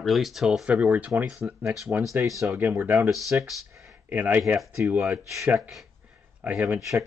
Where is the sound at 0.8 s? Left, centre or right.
Right.